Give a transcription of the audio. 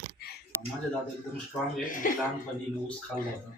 माझे दात एकदम स्ट्रॉंग आहे. मी लहानपणी ऊस खाल्ला होता.